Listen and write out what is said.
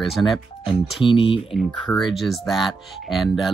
Isn't it? And Teany encourages that. And